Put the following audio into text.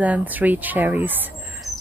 Than 3 cherries.